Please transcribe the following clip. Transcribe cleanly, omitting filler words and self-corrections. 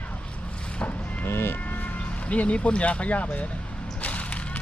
นี่ นี่อันนี้พ่นยาฆ่าหญ้าไปแล้วเนี่ย